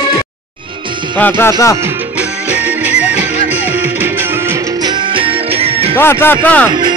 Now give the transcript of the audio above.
Ta, ta, ta. Ta, ta, ta.